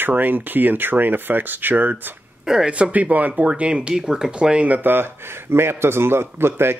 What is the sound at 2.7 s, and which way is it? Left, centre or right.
Speech, right.